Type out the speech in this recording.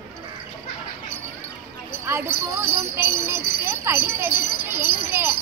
அடுப்பூதும் பெண்ணுக்கு படிப்பெதுக்கு என்று.